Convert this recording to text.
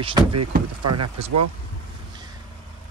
The vehicle with the phone app as well.